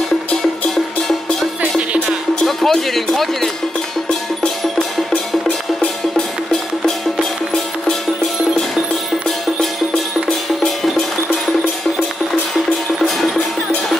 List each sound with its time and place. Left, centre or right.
1.6 s music: right
2.4 s speech: centre
13.0 s music: centre